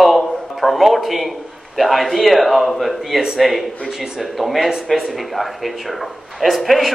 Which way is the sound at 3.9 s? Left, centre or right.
Centre.